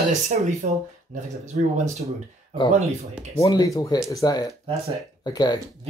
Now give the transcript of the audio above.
They're so lethal. Nothing's up. It's reroll ones to wound. Oh, one lethal hit gets One lethal hit, is that it? That's it. Okay.